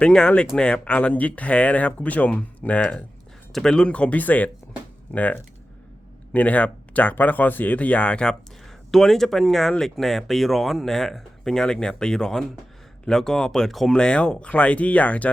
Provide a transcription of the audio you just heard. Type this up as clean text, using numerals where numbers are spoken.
เป็นงานเหล็กแหนบอารัญยิกแท้นะครับคุณผู้ชมนะฮะจะเป็นรุ่นคมพิเศษ นะฮะ นี่นะครับจากพระนครศรีอยุธยาครับ ตัวนี้จะเป็นงานเหล็กแหนบตีร้อนนะฮะเป็นงานเหล็กแหนบตีร้อน แล้วก็เปิดคมแล้วใครที่อยากจะ